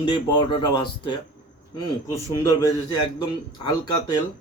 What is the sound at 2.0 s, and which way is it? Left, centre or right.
Speech, centre.